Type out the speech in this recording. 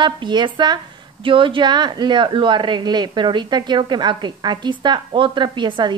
Pieza yo ya lo arreglé, pero ahorita quiero que... Ok, aquí está otra pieza.